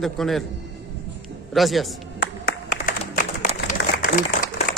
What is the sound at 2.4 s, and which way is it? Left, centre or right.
Applause, left.